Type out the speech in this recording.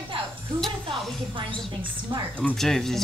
Who would have thought we could find something smart? I'm sorry.